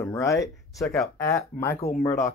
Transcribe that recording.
Right? Check out @michaelmurdock.